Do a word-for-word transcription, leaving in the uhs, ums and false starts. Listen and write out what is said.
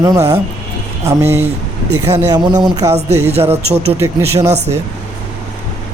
কেননা আমি এখানে এমন এমন কাজ দেই, যারা ছোট টেকনিশিয়ান আছে।